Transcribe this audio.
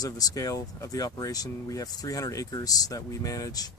Of the scale of the operation, we have 300 acres that we manage.